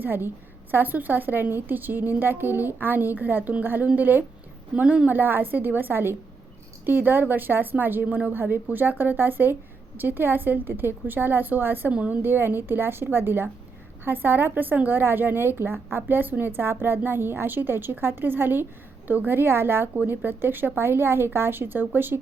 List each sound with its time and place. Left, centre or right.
0.0 s a woman's voice: right
4.7 s speech: centre
5.1 s a woman's voice: right
11.9 s speech: right
12.2 s a woman's voice: right